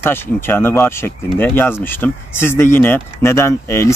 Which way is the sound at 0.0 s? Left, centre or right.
Centre.